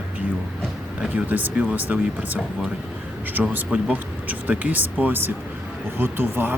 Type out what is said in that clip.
Піо. Так і отець Піо властиво їй про це говорить, що Господь Бог в такий спосіб готував.